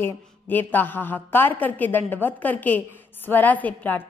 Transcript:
देवता हाहाकार करके दंडवत करके स्वरा से प्रार्थना।